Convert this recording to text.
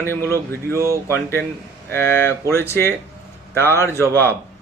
মূলক video content করেছে, তার জবাব।